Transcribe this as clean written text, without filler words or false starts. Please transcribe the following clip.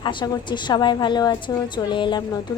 আশা করছি সবাই ভালো আছো। চলে এলাম নতুন।